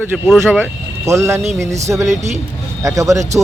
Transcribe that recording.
হয়েছে পৌরসভায়? কল্যাণী মিউনিসিপ্যালিটি একেবারে।